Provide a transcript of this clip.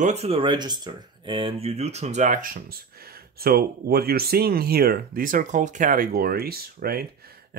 Go to the register and you do transactions. So what you're seeing here, these are called categories, right?